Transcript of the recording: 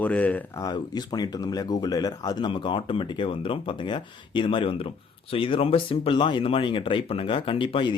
ஒரு யூஸ் பண்ணிட்டு இருந்தோம் இல்லையா கூகுள் டைலர், அது நமக்கு ஆட்டோமேட்டிக்காக வந்துடும். பார்த்துங்க, இது மாதிரி வந்துடும். ஸோ இது ரொம்ப சிம்பிள் தான். இந்த மாதிரி நீங்கள் ட்ரை பண்ணுங்கள். கண்டிப்பாக இது.